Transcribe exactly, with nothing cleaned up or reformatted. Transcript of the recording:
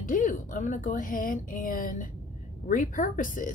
Do. I'm gonna go ahead and repurpose this.